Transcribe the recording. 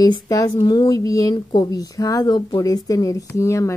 Estás muy bien cobijado por esta energía.